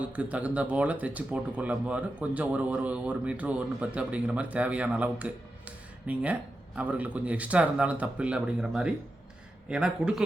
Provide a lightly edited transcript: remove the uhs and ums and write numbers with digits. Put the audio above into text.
தகுந்த போல் தைச்சி போட்டுக்கொள்ளும் போது கொஞ்சம் ஒரு ஒரு ஒரு மீட்ரு 1.10 அப்படிங்கிற மாதிரி தேவையான அளவுக்கு நீங்கள் அவர்களுக்கு கொஞ்சம் எக்ஸ்ட்ரா இருந்தாலும் தப்பு இல்லை அப்படிங்கிற மாதிரி. ஏன்னா கொடுக்க.